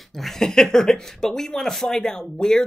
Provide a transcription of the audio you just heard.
Right? But we want to find out where